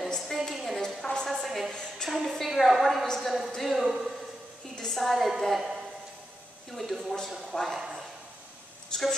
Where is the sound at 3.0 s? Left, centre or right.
Centre.